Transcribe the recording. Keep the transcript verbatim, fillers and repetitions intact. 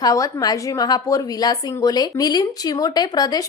खावत, माजी महापौर विलास इंगोले, मिलिंद चिमोटे, प्रदेश.